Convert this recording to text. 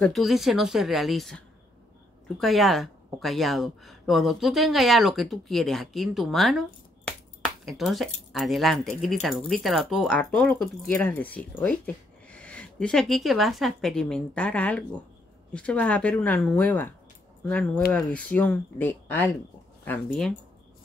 Que tú dices no se realiza. Tú callada o callado. Cuando tú tengas ya lo que tú quieres aquí en tu mano, entonces adelante, grítalo, grítalo a todo lo que tú quieras decir, ¿oíste? Dice aquí que vas a experimentar algo. Dice vas a ver una nueva visión de algo también.